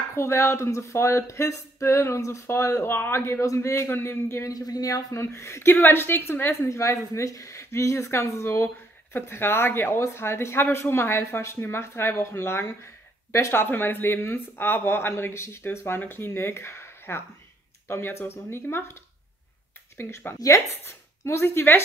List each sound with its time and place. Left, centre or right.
0.1 s a woman's voice: left
4.5 s speech: left
5.2 s a woman's voice: left
6.7 s a woman's voice: left
20.0 s a woman's voice: left
20.3 s speech: left
20.8 s a woman's voice: left